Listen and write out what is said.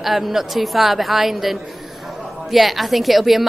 Not too far behind, and yeah, I think it'll be a